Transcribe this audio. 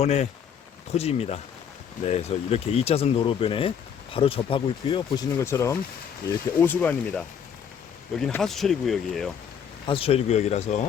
토지입니다. 네, 그래서 이렇게 2차선 도로변에 바로 접하고 있고요. 보시는 것처럼 이렇게 오수관입니다. 여기는 하수처리 구역이에요. 하수처리 구역이라서.